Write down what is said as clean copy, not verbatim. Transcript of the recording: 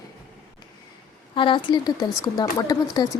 ఆ రాశులు ఏంటో తెలుసుకుందాం. మొట్టమొదటి రాశి.